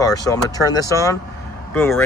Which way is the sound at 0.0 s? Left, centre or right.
Centre.